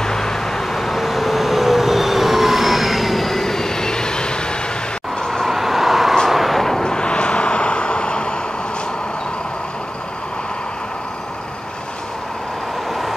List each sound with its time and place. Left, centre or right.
0.0 s vehicle: centre
5.2 s vehicle: centre
5.5 s vehicle: centre
6.8 s vehicle: left